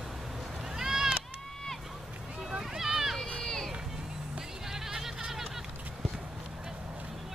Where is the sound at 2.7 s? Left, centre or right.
Centre.